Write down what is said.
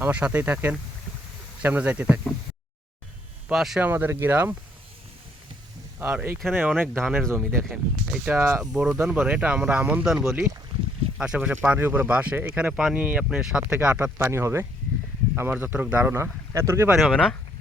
আমার সাথেই থাকেন, সামনে যাইতে থাকি। পাশে আমাদের গ্রাম, আর এইখানে অনেক ধানের জমি দেখেন। এটা বোরো ধান বলে, এটা আমরা আমন ধান বলি। আশেপাশে পানির উপরে বাসে। এখানে পানি আপনি 7 থেকে 8 হাত পানি হবে আমার যতটুকু ধারণা। এতটুকুই পানি হবে না?